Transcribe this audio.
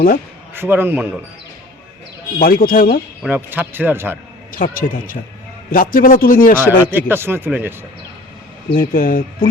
ওনার? সুবারণ মণ্ডল। বাড়ি কোথায় ওনার? ওনার ছাপছেদার ঝাড়। ছাড়ছে, আচ্ছা। রাত্রেবেলা তুলে নিয়ে আসছে বাড়ি থেকে? 1টার সময় তুলে নিয়েছে। মানে।